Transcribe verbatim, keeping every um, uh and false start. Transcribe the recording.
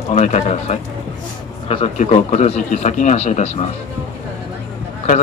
お乗り換えください。快速急行小槌行き先に発車いたします。快速。